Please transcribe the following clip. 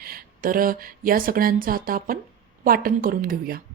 तर या सगळ्यांचं आता आपण वाटण करून घेऊया.